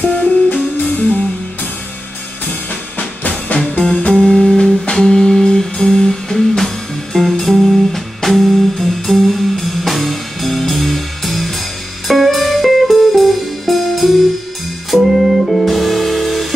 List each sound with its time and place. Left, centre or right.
0.5 s music: left
2.7 s music: left
3.8 s music: centre